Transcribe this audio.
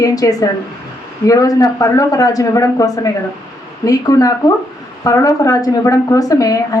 ఏం చేశాను? ఈరోజు నాకు పరలోక రాజ్యం ఇవ్వడం కోసమే కదా, నీకు నాకు పరలోక రాజ్యం ఇవ్వడం కోసమే ఆయన.